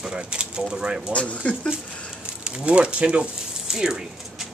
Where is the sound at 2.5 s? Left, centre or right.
Right.